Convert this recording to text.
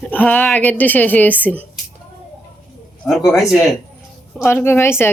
হ্যাঁ, আগের দিয়ে শেষ হয়েছিল। অর্ক খাইছে? অর্ক খাইছে।